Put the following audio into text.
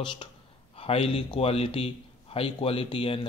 High quality and.